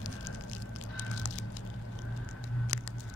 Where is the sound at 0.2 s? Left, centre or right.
Left.